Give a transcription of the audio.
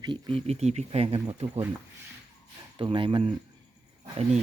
วิธีพลิกแพลงกันหมดทุกคน ตรงไหนมัน ไอ้นี่